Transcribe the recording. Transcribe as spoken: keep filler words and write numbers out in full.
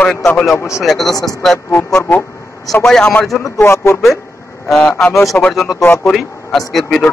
করেন তাহলে অবশ্যই এক হাজার সাবস্ক্রাইব পূরণ করব। সবাই আমার জন্য দোয়া করবেন, আমিও সবার জন্য দোয়া করি। আজকের ভিডিও।